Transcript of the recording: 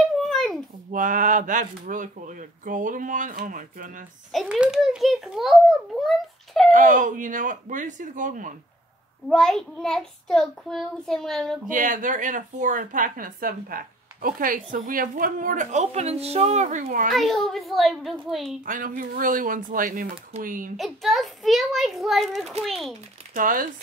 Ones. Wow, that'd be really cool to get a golden one. Oh my goodness. And you could get glow up ones too. Oh, you know what? Where do you see the golden one? Right next to Cruz and Lightning McQueen. Yeah, they're in a 4-pack and a 7-pack. Okay, so we have one more to open and show everyone. I hope it's Lightning McQueen. I know he really wants Lightning McQueen. It does feel like Lightning McQueen. Does?